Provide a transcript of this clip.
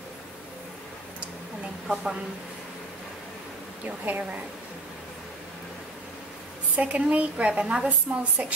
And then pop on your hair wrap. Secondly, grab another small section.